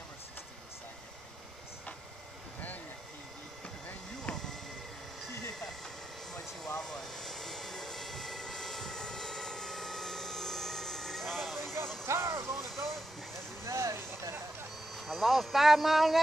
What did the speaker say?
Camera system beside that thing. Hang you up on it. Yeah, my Chihuahua. That thing got some tires on it, don't it? Yes, it does. I lost 5 miles an